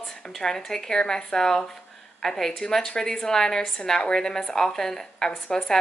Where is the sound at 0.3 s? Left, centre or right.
Centre.